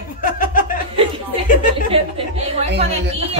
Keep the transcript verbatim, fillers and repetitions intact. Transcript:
El hueco de aquí.